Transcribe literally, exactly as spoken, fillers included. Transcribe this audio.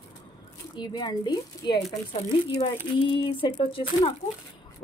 ఇవి అండి ఈ ఐటమ్స్ అన్నీ. ఇవి ఈ సెట్ వచ్చేసి నాకు.